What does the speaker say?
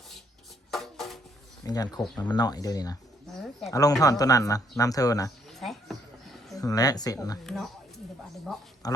มันยันขกนะมันหน่อยเดี๋ยวนี้นะ เออ เอาลงท่อนตัวนั้นนะน้ำเธอนะ ใช่ และเสร็จนะ เนาะเดี๋ยวบ่เดี๋ยวบ่ เอา